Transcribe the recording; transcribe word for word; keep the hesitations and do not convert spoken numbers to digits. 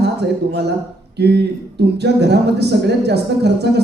हाच आहे तुम्हाला की तुमच्या घरामध्ये सगळ्यात जास्त खर्च.